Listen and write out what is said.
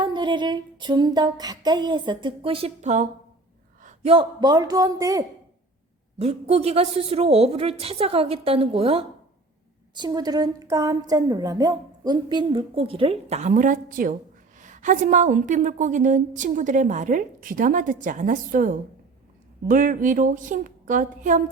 노래를 좀 더 가까이에서 듣고 싶어. 야, 말도 안 돼. 물고기가 스스로 어부를 찾아가겠다는 거야? 친구들은 깜짝 놀라며 은빛 물고기를 나무랐지요. 하지만 은빛 물고기는 친구들의 말을 귀담아 듣지 않았어요. 물 위로 힘껏 헤엄.